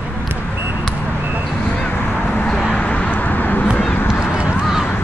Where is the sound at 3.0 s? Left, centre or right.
Left.